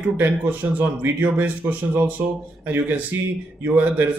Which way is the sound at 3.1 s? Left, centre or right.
Right.